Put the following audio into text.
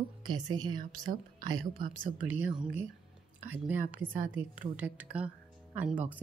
कैसे हैं आप सब? I hope आप सब बढ़िया होंगे। आज मैं आपके साथ एक प्रोडक्ट का अनबॉक्सिंग।